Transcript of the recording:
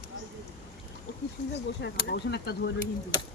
ও কি সুন্দর বসে আছে। বসুন একটা ধরবে কিন্তু।